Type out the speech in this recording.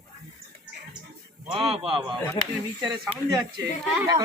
বাহ বাহ বাহ, মিক্সচারে সাউন্ড যাচ্ছে।